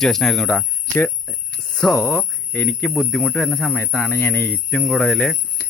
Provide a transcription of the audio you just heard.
Situation ആയിരുന്നു കേട്ടോ. പക്ഷേ സോ എനിക്ക് ബുദ്ധിമുട്ട് വരുന്ന സമയത്താണ് ഞാൻ ഏറ്റവും കൂടുതൽ